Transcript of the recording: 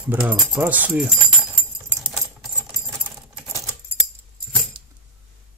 Brava pasuje.